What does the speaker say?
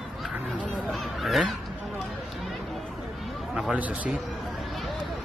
Να βάλεις εσύ.